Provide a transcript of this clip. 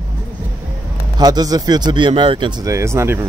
How does it feel to be American today? It's not even